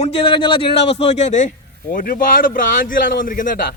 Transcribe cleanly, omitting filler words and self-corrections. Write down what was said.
ചെയ്ത് കഴിഞ്ഞാൽ ആ ചെടിയുടെ അവസ്ഥ നോക്കിയാൽ ഒരുപാട് ബ്രാഞ്ചുകളാണ് വന്നിരിക്കുന്നത് കേട്ടാ.